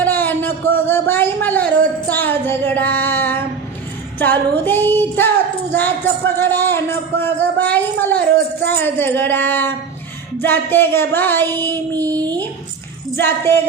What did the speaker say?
नको ग बाई मला रोजचा झगडा. चालू दे इथं तुझाच पगडा, नको ग बाई मला रोजचा झगडा. जाते ग बाई मी, जाते.